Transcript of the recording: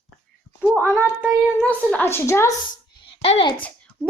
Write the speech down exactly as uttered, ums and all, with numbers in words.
Bu anahtarı nasıl açacağız? Evet.